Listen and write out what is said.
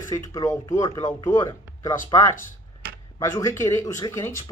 Feito pelo autor, pela autora, pelas partes, mas os requerentes